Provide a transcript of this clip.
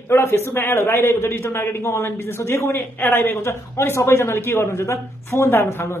एउटा फेसबुकमा एडहरू आइरहेको हुन्छ, डिजिटल मार्केटिङको, अनलाइन बिजनेसको, जेको पनि एड आइरहेको हुन्छ। अनि सबैजनाले के गर्नुहुन्छ त? फोन दार्न थाल्नुहुन्छ।